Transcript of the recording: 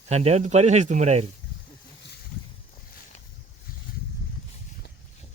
संध्याकाळी दुपारीच आहेस तुम्ही डायरेक्ट.